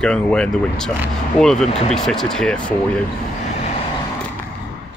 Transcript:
Going away in the winter. All of them can be fitted here for you.